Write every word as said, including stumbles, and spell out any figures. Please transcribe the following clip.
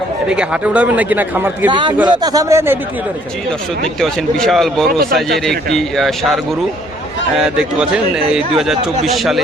এটা কি হাটে উঠাবেন নাকি না খামার থেকে বিক্রি করা? আমরা এনে বিক্রি করেছি। জি দর্শক, দেখতে পাচ্ছেন বিশাল বড় সাইজের একটি ষাঁড় গরু আহ, দেখতে পাচ্ছেন এই দুই হাজার চব্বিশ সালে।